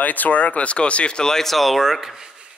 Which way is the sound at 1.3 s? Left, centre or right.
Centre.